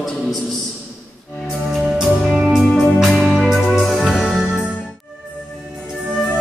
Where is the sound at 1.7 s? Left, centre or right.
Centre.